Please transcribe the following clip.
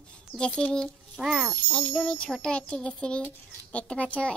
JCB. Wow, একদমই ছোট একটি জেসিবি দেখতে পাচ্ছ।